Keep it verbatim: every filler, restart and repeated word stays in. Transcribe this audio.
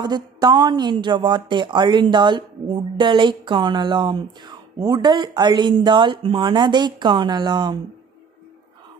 தான் என்ற வார்த்தை அழிந்தால் உடலை காணலாம். உடல் அழிந்தால் மனதை காணலாம்.